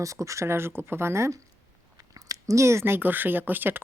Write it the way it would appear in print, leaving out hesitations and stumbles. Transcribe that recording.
Śląsku pszczelarzy kupowane. Nie jest najgorszej jakości, aczkolwiek.